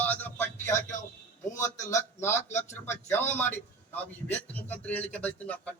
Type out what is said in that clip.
ಅದರ ಪಟ್ಟಿ ಹಾಕಿ ನಾವು 30 ಲಕ್ಷ 4 ಲಕ್ಷ ರೂಪಾಯಿ ಜಮಾ ಮಾಡಿ ನಾವು ಈ ವೇದಿಕೆ ಮುಖಾಂತರ ಹೇಳಿಕೆ ಬಯಸ್ತೀವಿ. ನಾವು.